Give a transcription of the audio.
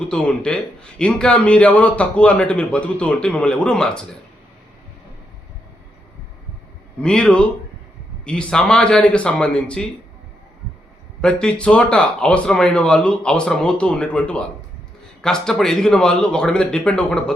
బతుకుతూ ఉంటే, ఇంకా మీరెవరో తక్కువ అన్నట్టు మీరు బతుకుతూ ఉంటే మిమ్మల్ని ఎవరూ మార్చలేరు. మీరు ఈ సమాజానికి సంబంధించి ప్రతి చోట అవసరమైన వాళ్ళు, అవసరమవుతూ ఉన్నటువంటి వాళ్ళు, కష్టపడి ఎదిగిన వాళ్ళు, ఒకరి మీద డిపెండ్ అవ్వకుండా.